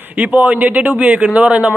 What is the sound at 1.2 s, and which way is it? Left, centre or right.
Speech, right.